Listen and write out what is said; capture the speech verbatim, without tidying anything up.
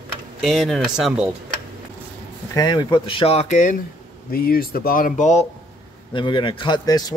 In and assembled. Okay, we put the shock in. We use the bottom bolt. Then we're gonna cut this one.